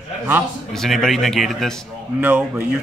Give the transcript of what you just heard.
Huh? Has anybody negated this? No, but you